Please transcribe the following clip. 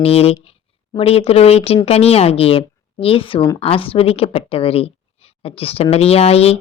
நீரே. உம்முடைய திருவயிற்றின் கனியாகிய இயேசுவும் ஆசீர்வதிக்கப்பட்டவரே. அச்சிஷ்ட மரியாயே,